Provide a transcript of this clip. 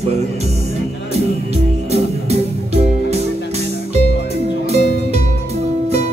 Bừng.